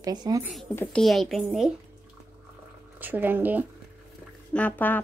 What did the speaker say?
ఇప్పుడు టీ అయిపోయింది చూడండి. మా పాప.